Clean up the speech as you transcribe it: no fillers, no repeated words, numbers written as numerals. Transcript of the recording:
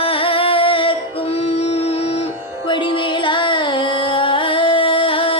காக்கும் வடிவேலா.